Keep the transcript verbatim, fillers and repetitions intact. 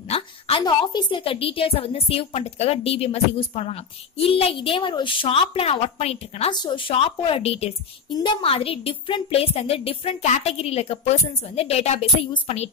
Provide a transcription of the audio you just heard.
அந்த ஆஃபீஸில் இருக்க டீட்டெயில்ஸை வந்து சேவ் பண்ணுறதுக்காக டிபிஎம்எஸ் யூஸ் பண்ணுவாங்க. இல்லை இதே மாதிரி ஒரு ஷாப்பில் நான் ஒர்க் பண்ணிட்டு இருக்கேன்னா ஸோ ஷாப்போட டீட்டெயில்ஸ், இந்த மாதிரி டிஃப்ரெண்ட் பிளேஸ்லேருந்து டிஃப்ரெண்ட் கேட்டகரியில் இருக்க பர்சன்ஸ் வந்து டேட்டா பேஸை யூஸ் பண்ணிட்டு.